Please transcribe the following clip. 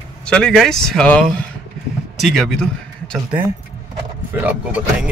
चलिए गाइस ठीक है, अभी तो चलते हैं, फिर आपको बताएंगे।